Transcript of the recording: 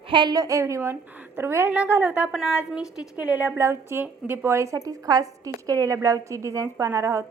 Hello everyone, तर वेळ न घालवता आपण आज मी स्टिच केलेल्या ब्लाऊजची, दीपावलीसाठी खास स्टिच केलेल्या ब्लाऊजची डिझाईन्स पाहणार आहोत.